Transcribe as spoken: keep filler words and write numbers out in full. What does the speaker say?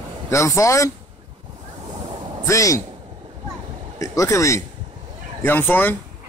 You having fun? Veen, look at me. You having fun?